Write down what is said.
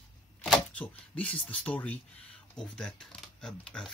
So this is the story of that.